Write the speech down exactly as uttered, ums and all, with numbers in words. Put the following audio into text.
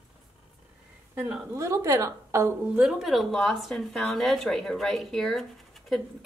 And a little bit, a little bit of lost and found edge right here, right here. Could,